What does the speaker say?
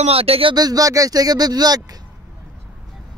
Take your bibs back guys, take your bibs back.